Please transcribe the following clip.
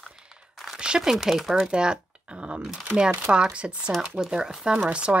shipping paper that Madfox had sent with their ephemera. So